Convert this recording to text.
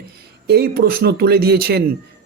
এই প্রশ্ন তুলে দিয়েছেন।